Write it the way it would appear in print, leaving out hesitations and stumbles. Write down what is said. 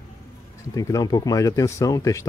Você tem que dar um pouco mais de atenção, testar.